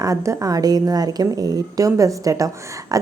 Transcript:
അത് ആഡ് ചെയ്യുന്നതായിരിക്കും ഏറ്റവും ബെസ്റ്റ് കേട്ടോ.